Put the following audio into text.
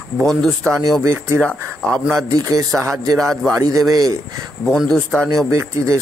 বন্ধুস্থানীয় ব্যক্তিরা আপনার দিকে সাহায্যের হাত বাড়িয়ে দেবে। বন্ধুস্থানীয় ব্যক্তিদের